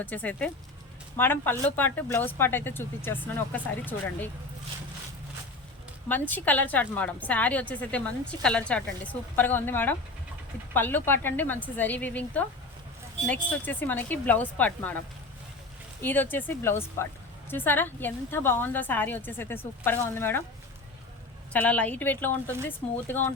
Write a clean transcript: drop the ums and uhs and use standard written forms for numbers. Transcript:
వచ్చేసి అయితే మేడం, పళ్ళు part, blouse part అయితే చూపించేస్తున్నాను, ఒక్కసారి చూడండి. మంచి colour chart madam. Sari వచ్చేసి అయితే మంచి కలర్ చార్ట్ అండి, సూపర్గా ఉంది మేడం. ఇది పళ్ళు పార్ట్ అండి, మంచి జరీ వీవింగ్తో. నెక్స్ట్ వచ్చేసి మనకి blouse part madam. ఇది వచ్చేసి బ్లౌజ్ పార్ట్. చూసారా ఎంత బాగుందో? శారీ వచ్చేసి అయితే సూపర్గా ఉంది మేడం. చాలా లైట్ వెయిట్లో ఉంటుంది, స్మూత్గా ఉంటుంది.